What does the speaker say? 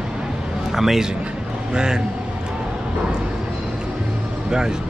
Amazing. Man. Guys.